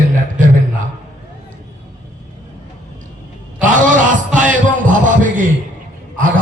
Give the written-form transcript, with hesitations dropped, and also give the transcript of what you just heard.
দেবেন না। কারো রাস্তা এবং ভাবাবেগে।